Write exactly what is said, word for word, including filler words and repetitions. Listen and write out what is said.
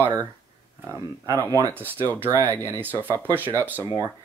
Um, I don't want it to still drag any, so if I push it up some more,